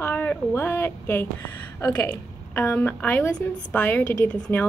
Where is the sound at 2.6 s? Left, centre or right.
Left.